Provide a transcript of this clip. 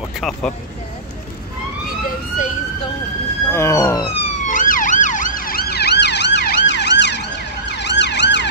A cuppa. He then says don't. Oh.